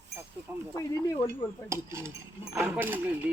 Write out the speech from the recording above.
पहिली लेवल बिवल पाहिजे. पण.